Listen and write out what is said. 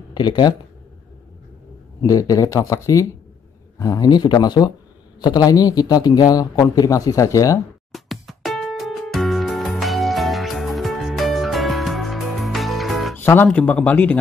Delegate transaksi. Nah, ini sudah masuk. Setelah ini kita tinggal konfirmasi saja. Salam jumpa kembali dengan